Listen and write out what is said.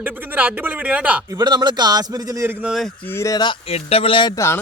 പഠിപ്പിക്കുന്ന ഒരു അടിപൊളി വീഡിയോ കേട്ടാ. ഇവിടെ നമ്മൾ കാശ്മീരി ചില്ലി ഇരിക്കുന്നത് ചീരയുടെ ഇടവിളയായിട്ടാണ്.